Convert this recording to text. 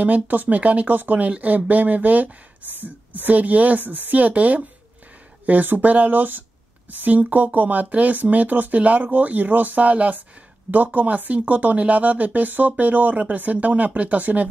Elementos mecánicos con el BMW Series 7 supera los 5,3 metros de largo y roza las 2,5 toneladas de peso, pero representa unas prestaciones.